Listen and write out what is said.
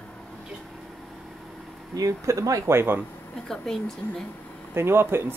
Just You put the microwave on. I got beans in there. Then you are putting